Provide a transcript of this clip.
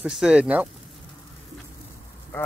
Seared now.